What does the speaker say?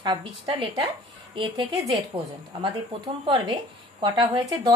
26টা letter এ থেকে Z পর্যন্ত। আমাদের প্রথম পর্বে কটা হয়েছে?